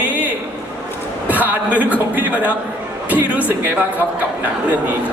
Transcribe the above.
นี้ ผ่านมือของพี่มาแล้ว พี่รู้สึกไงบ้างครับกับหนังเรื่องนี้ครับ